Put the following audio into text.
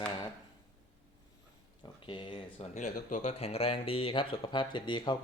ครับ โอเค ส่วนที่เหลือทุกตัวก็แข็งแรงดีครับ สุขภาพจิตดีเข้า